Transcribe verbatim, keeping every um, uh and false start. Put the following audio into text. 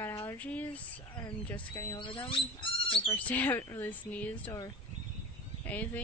Got allergies. I'm just getting over them. The first day I haven't really sneezed or anything.